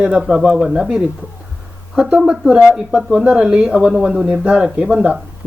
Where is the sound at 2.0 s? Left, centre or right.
Centre.